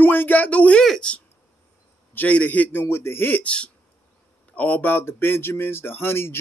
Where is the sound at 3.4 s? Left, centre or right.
Centre.